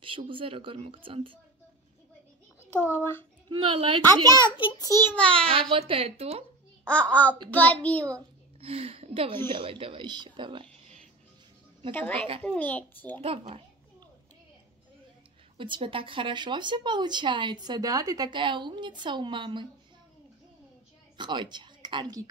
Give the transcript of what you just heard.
შუბლზე როგორ მოგწონთ? Готово. Молодец. Опять. А вот эту? Побила. Давай, давай, давай еще, давай. Ну-ка, давай пока. Вместе. Давай. У тебя так хорошо все получается, да? Ты такая умница у мамы. ყოჩაღ, კარგი.